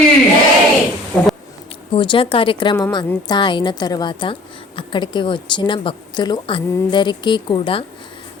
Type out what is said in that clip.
పూజా కార్యక్రమం అంతా అయిన తర్వాత అక్కడికి వచ్చిన భక్తులు అందరికీ కూడా.